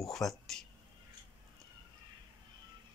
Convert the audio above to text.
Uhvati.